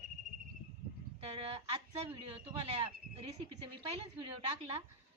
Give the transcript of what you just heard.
तर आजचा व्हिडिओ तुम्हाला रेसिपीचा मी पहिलाच व्हिडिओ टाकला.